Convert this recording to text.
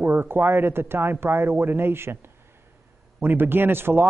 Were required at the time prior to ordination. When he began his philosophy,